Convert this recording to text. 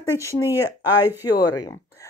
Карточные аферы.